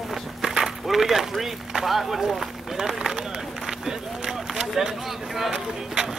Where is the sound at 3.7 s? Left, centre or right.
Centre.